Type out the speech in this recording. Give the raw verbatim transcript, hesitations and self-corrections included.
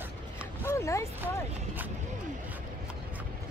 Oh, nice park.